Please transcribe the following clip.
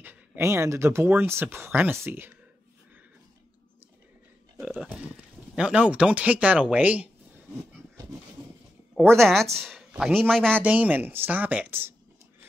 And the Bourne Supremacy. No, no, don't take that away. Or that. I need my Matt Damon. Stop it.